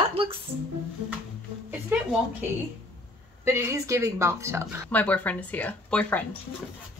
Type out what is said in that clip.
That looks, it's a bit wonky, but it is giving bathtub. My boyfriend is here. Boyfriend.